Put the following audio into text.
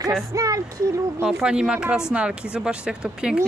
Krasnalki lubi. O, pani ma krasnalki. Zobaczcie, jak to pięknie.